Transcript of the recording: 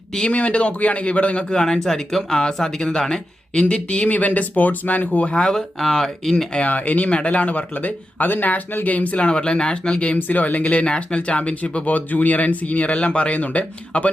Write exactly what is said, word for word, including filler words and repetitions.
Team event നോക്കുകയാണെങ്കിൽ ഇവിടെ നിങ്ങൾക്ക് കാണാൻ സാധിക്കും ആ, സാധിക്കുന്നതാണ് In the team event sportsman who have in any മെഡലാണ് പറഞ്ഞിട്ടുള്ളത്. അത് നാഷണൽ ഗെയിംസിലാണ് പറഞ്ഞിട്ടുള്ളത്. നാഷണൽ ഗെയിംസിലോ അല്ലെങ്കിൽ national championship both junior and senior എല്ലാം പറയുന്നുണ്ട്. അപ്പോൾ.